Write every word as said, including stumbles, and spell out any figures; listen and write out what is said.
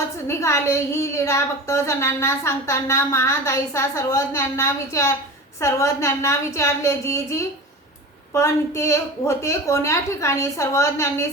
निघाले. ही लीळा भक्तजनांना सांगताना महादाईसा सर्वज्ञांना विचार सर्वज्ञांना विचारले, जी जी पण ते होते कोण्या ठिकाणी? सर्वज्ञांनी.